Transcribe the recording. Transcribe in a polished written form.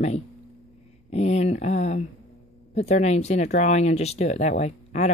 Me and put their names in a drawing and just do it that way. I